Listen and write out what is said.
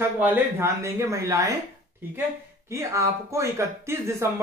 वाले ध्यान देंगे महिलाएं, ठीक है, कि आपको 31 दिसंबर।